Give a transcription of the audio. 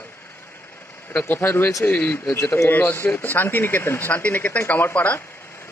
এটা কোথায় রয়েছে এই যেটা করলো আজকে? শান্তিনিকেতন, শান্তিনিকেতন কামারপাড়া।